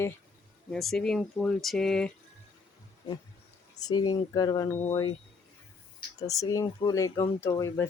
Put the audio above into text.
Swimming pool છે. Swimming કરવાનું હોય તો સ્વિમિંગ પુલ એ ગમતો હોય.